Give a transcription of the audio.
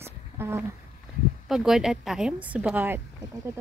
Pagod at times, but ito.